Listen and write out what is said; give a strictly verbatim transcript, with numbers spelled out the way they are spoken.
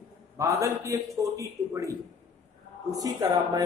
बादल की एक छोटी टुकड़ी। उसी तरह मैं।